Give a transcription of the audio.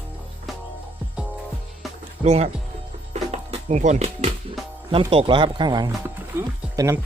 ลุงครับ ลุงพล น้ำตกเหรอครับข้างหลัง เป็นน้ำ